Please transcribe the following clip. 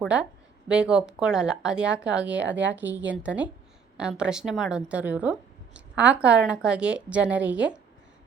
ಕೂಡ ಬೇಗ ಒಪ್ಕೊಳ್ಳಲ್ಲ. ಅದ್ಯಾಕೆ ಹಾಗೆ, ಅದ್ಯಾಕೆ ಹೀಗೆ ಅಂತಲೇ ಪ್ರಶ್ನೆ ಮಾಡುವಂಥವ್ರು ಇವರು. ಆ ಕಾರಣಕ್ಕಾಗಿ ಜನರಿಗೆ.